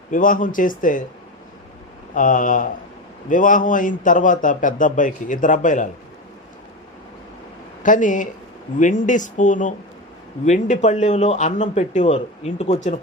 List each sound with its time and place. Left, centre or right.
0.1 s a man's voice: left
2.1 s a man's voice: left
7.8 s a man's voice: left